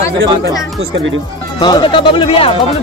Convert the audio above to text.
Video बंद कर, push कर वीडियो। हाँ। तो बबलू भैया, बबलू।